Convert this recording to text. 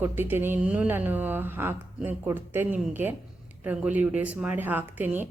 ಕೊಟ್ಟಿದ್ದೇನೆ. ಇನ್ನೂ ನಾನು ಕೊಡ್ತೇನೆ ನಿಮಗೆ, ರಂಗೋಲಿ ವಿಡಿಯೋಸ್ ಮಾಡಿ ಹಾಕ್ತೇನೆ.